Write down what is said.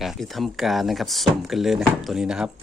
ที่ทำการนะครับซ่อมกันเลยนะครับตัวนี้นะครับ